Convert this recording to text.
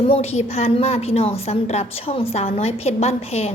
ชั่วโมงที่ผ่านมาพี่น้อง สำหรับช่องสาวน้อยเพชรบ้านแพง